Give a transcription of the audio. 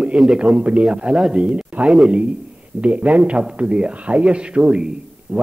In the company of Aladdin, finally they went up to the highest story.